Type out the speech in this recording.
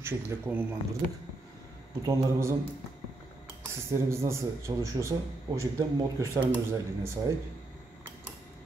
Bu şekilde konumlandırdık. Butonlarımızın sislerimiz nasıl çalışıyorsa o şekilde mod gösterme özelliğine sahip.